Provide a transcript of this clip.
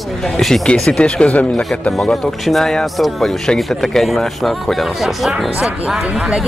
És így készítés közben mind a ketten magatok csináljátok, vagy úgy segítettek egymásnak, hogyan osztoztok meg? Segítünk.